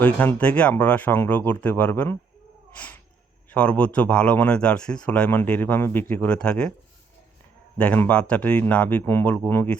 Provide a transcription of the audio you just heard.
ওইখান থেকে আপনারা সংগ্রহ করতে পারবেন। সর্বোচ্চ ভালো মানের জার্সি সোলাইমান ডেয়ারি ফার্মে বিক্রি করে থাকে। দেখেন বাচ্চাটি নাভি কম্বল কোনো কিছু।